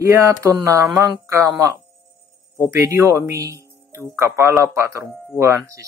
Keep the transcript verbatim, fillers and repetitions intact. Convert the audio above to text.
Iatonna mangka ma'popedio'mi tu kapala pa'tarungkuan.